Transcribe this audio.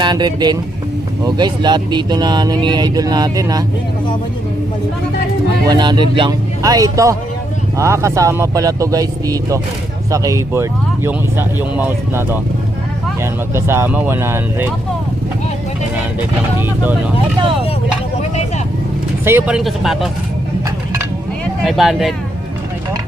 100 din. Oh guys, lahat dito na ano ni idol natin ha. 100 lang. Ah, ito. Ah, kasama pala to guys dito sa keyboard. Yung isa, yung mouse na to. Yan, magkasama 100. 100 lang dito, no. Sa'yo pa rin to sapatos. 500.